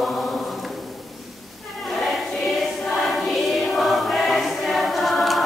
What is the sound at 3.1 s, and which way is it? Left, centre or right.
Choir, centre.